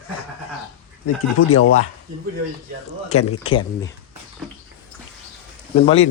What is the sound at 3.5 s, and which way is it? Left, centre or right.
Speech, centre.